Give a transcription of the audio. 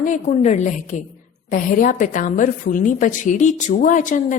કુંડળ લહેકે, પહેર્યા પિતાંબર ફૂલની પછેડી ચુઆ ચંદન.